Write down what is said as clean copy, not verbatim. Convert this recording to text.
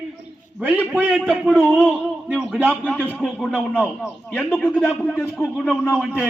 వెళ్ళిపోయేటప్పుడు నీవు జ్ఞాపకం చేసుకోకుండా ఉన్నావు. ఎందుకు జ్ఞాపకం చేసుకోకుండా ఉన్నావు అంటే?